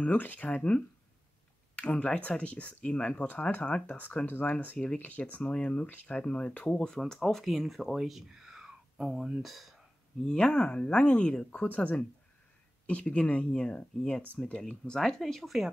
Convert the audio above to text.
Möglichkeiten. Und gleichzeitig ist eben ein Portaltag. Das könnte sein, dass hier wirklich jetzt neue Möglichkeiten, neue Tore für uns aufgehen, für euch. Und ja, lange Rede, kurzer Sinn. Ich beginne hier jetzt mit der linken Seite. Ich hoffe, ihr habt